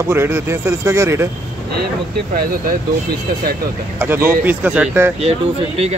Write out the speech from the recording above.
आपको रेट देते हैं। सर इसका क्या रेट है? ये मुख्तलिफ प्राइस होता है, 2 पीस का सेट होता है। अच्छा, 2 पीस का सेट है। ये 250 का।